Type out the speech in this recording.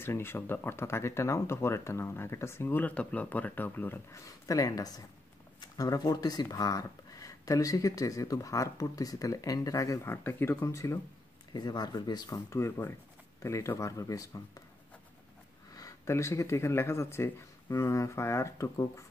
শ্রেণী শব্দ, অর্থাৎ আগেরটা নাউন তো পরেরটা নাউন, আগেরটা সিঙ্গুলার তো পরেরটাও প্লুরাল। তাহলে এন্ড আছে। আমরা পড়তেছি ভার্ব, তাহলে সেক্ষেত্রে যেহেতু ভার্ব পড়তেছি, তাহলে এন্ডের আগের ভার্বটা কীরকম ছিল? এই যে ভার্বের base form two এর পরে, তাহলে এটা ভার্বের বেস ফর্ম। তাহলে সেক্ষেত্রে এখানে লেখা যাচ্ছে fire to cook.